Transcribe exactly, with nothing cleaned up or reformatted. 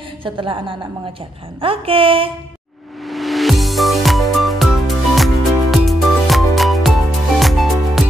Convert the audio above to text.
Setelah anak-anak mengerjakan. Oke.